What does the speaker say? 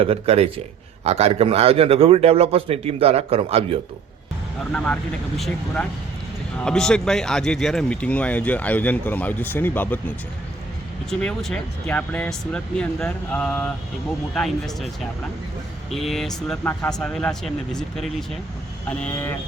પ્રગટ કરે છે. આ કાર્યક્રમનું આયોજન રઘુવીર ડેવલપર્સની ટીમ દ્વારા કરવામાં આવ્યું હતું. મારું નામ આર્કિટેક્ટ અભિષેક કોરાટ. અભિષેકભાઈ, આજે જ્યારે મિટિંગનું આયોજન કરવામાં આવ્યું છે, શેની બાબતનું છે? એકચ્યુઅલી એવું છે કે આપણે સુરતની અંદર એક બહુ મોટા ઇન્વેસ્ટર છે આપણા, એ સુરતમાં ખાસ આવેલા છે. એમને વિઝિટ કરેલી છે અને